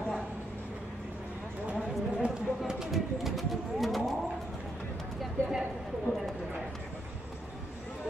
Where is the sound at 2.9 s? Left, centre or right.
Centre.